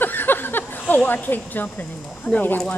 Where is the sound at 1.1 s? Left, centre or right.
Left.